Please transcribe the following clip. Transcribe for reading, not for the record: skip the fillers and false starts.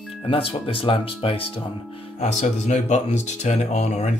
And that's what this lamp's based on. So there's no buttons to turn it on or anything.